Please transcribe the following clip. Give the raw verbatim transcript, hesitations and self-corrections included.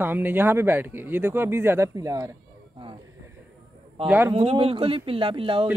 सामने यहाँ पे बैठ के ये देखो, अभी ज़्यादा पीला आ रहा है। हाँ। यार, वो तो बिल्कुल ही पिल्ला पिल्ला हो।